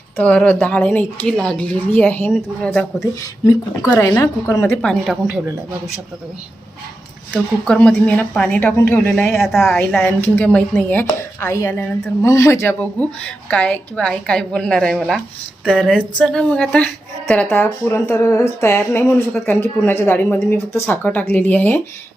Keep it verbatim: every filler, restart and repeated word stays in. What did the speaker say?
तर डाळ आहे ना इतकी लागलेली आहे, मी तुम्हाला दाखवते. मी कुकर आहे ना, कुकरमध्ये पाणी टाकून ठेवलेलं आहे, बघू शकता तुम्ही. तर कुकरमध्ये मी ना पाणी टाकून ठेवलेलं आहे. आता आईला आणखीन काही माहीत नाही आहे. आई आल्यानंतर मग मजा बघू काय किंवा आई काय बोलणार आहे मला. तर चला मग आता. तर आता पुरण तर तयार नाही म्हणू शकत, कारण की पुरणाच्या डाळीमध्ये मी फक्त साखर टाकलेली आहे.